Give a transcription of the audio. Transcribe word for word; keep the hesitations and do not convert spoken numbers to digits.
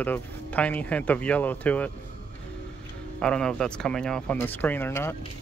Of tiny hint of yellow to it. I don't know if that's coming off on the screen or not.